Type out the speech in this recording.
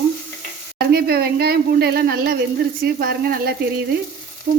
பாருங்கள், இப்போ வெங்காயம் பூண்டு எல்லாம் நல்லா வெந்துருச்சு. பாருங்கள், நல்லா தெரியுது. இப்போ.